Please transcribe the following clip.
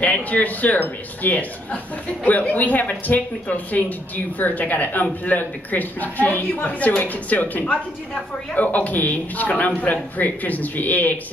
At your service, yes. Well, we have a technical thing to do first. I got to unplug the Christmas tree so it can. I can do that for you. Oh, okay. She's going to unplug the Christmas tree.